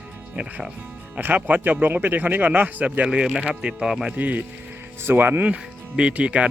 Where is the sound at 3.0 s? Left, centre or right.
Centre.